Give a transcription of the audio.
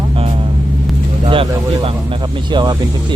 ญาติของพี่บังนะครับ ไม่เชื่อว่าเป็นแท็กซี่